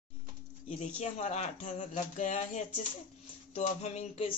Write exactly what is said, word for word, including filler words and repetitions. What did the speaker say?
ये देखिए हमारा आटा लग गया है अच्छे से। तो अब हम इनको।